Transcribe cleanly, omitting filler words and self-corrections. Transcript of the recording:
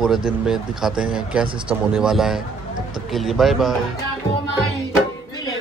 पूरे दिन में दिखाते हैं क्या सिस्टम होने वाला है। तब तक के लिए बाय बाय।